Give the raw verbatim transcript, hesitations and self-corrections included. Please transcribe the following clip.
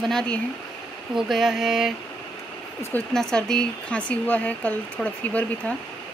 बना दिए हैं। वो गया है, उसको इतना सर्दी खांसी हुआ है, कल थोड़ा फीवर भी था।